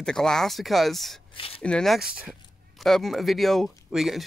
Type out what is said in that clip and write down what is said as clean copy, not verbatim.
The glass, because in the next video we get into